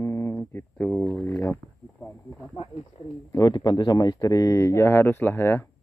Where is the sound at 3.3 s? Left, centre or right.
Left.